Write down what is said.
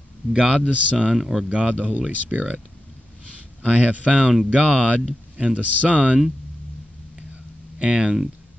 God the Son or God the Holy Spirit. I have found God and the Son and